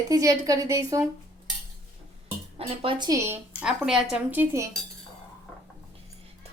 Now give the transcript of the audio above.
જ એડ કરી દઈશું અને પછી આપણે આ ચમચીથી.